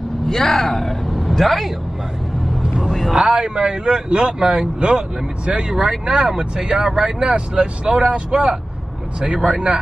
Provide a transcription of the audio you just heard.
Yeah, damn, man. All right, man, look, man, look. Let me tell you right now. I'm going to tell you all right now. Slow down, squad. I'm going to tell you right now.